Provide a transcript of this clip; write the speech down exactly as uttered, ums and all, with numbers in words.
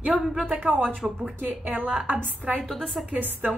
E é uma biblioteca ótima, porque ela abstrai toda essa questão.